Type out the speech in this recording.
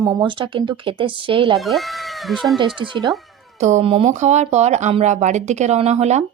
মোমোসটা কিন্তু খেতে সেই লাগে, ভীষণ টেস্টি ছিল। তো মোমো খাওয়ার পর আমরা বাড়ির দিকে রওনা হলাম।